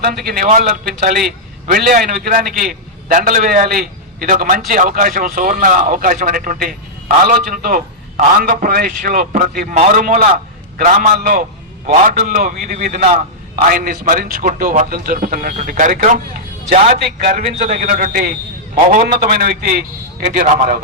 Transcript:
వర్ధంతికి నివాళులు అర్పించాలి, వెళ్ళి ఆయన విగ్రహానికి దండలు వేయాలి, ఇది ఒక మంచి అవకాశం, సువర్ణ అవకాశం అనేటువంటి ఆలోచనతో ఆంధ్రప్రదేశ్లో ప్రతి మారుమూల గ్రామాల్లో, వార్డుల్లో, వీధి వీధిన ఆయన్ని స్మరించుకుంటూ వర్ధంతి జరుపుతున్నటువంటి కార్యక్రమం. జాతి గర్వించదగినటువంటి మహోన్నతమైన వ్యక్తి ఎన్టీ రామారావు.